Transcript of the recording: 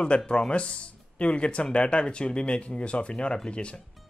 That promise, you will get some data which you will be making use of in your application.